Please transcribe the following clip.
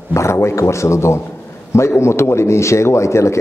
Barra way ka warsado doon may umuto wali idin sheega waaytee.